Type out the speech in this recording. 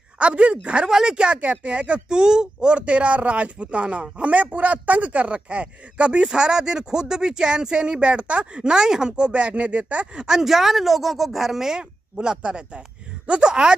अब जी घर वाले क्या कहते हैं कि तू और तेरा राजपुताना हमें पूरा तंग कर रखा है, कभी सारा दिन खुद भी चैन से नहीं बैठता, ना ही हमको बैठने देता है, अनजान लोगों को घर में बुलाता रहता है। दोस्तों आज।